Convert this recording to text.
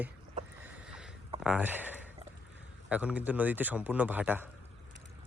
আর এখন কিন্তু নদীতে সম্পূর্ণ ভাটা।